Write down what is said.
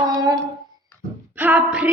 Papryka.